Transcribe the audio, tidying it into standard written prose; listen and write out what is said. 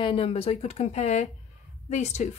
Numbers, or you could compare these two.